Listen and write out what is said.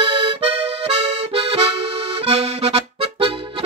(no speech)